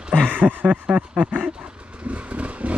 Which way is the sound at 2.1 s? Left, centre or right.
Right.